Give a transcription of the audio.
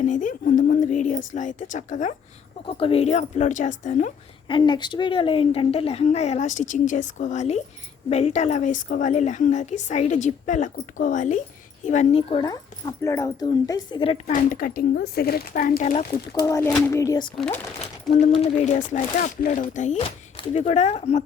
అనేది ముందు ముందు వీడియోస్లో అయితే చక్కగా ఒక్కొక్క వీడియో అప్లోడ్ చేస్తాను. అండ్ నెక్స్ట్ వీడియోలో ఏంటంటే లెహంగా ఎలా స్టిచ్చింగ్ చేసుకోవాలి, బెల్ట్ ఎలా వేసుకోవాలి, లెహంగాకి సైడ్ జిప్ ఎలా కుట్టుకోవాలి, ఇవన్నీ కూడా అప్లోడ్ అవుతూ ఉంటాయి. Cigarette pant cutting, cigarette pant ఎలా కుట్టుకోవాలి అనే వీడియోస్ కూడా ముందు ముందు వీడియోస్లో అయితే అప్లోడ్ అవుతాయి. ఇవి కూడా.